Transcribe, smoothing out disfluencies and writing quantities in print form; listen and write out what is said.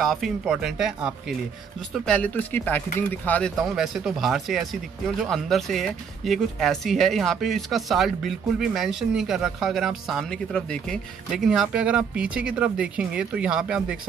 काफ़ी इंपॉर्टेंट है आपके लिए। दोस्तों पहले तो इसकी पैकेजिंग दिखा देता हूँ। वैसे तो बाहर से ऐसी दिखती है और जो अंदर से है ये कुछ ऐसी है। यहाँ पे इसका साल्ट बिल्कुल भी मेंशन नहीं कर रखा अगर आप सामने की तरफ देखें, लेकिन यहाँ पे अगर आप पीछे की तरफ देखेंगे तो यहाँ पे आप देख